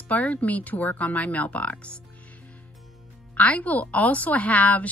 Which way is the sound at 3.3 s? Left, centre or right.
Left.